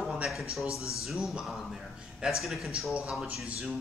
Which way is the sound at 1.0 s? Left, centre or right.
Centre.